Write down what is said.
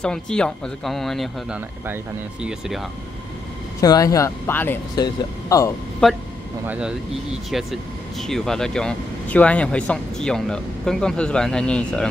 送基隆，我是刚刚安联合党的113年11月16号，现在8点42分，我们这是1172475发到基隆，7万线回送基隆的公共特殊版312。